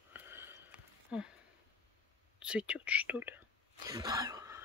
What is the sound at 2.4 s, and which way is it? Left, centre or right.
Speech, centre.